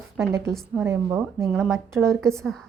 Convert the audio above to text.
pentacles എന്ന് പറയുമ്പോൾ നിങ്ങൾ മറ്റുള്ളവർക്ക്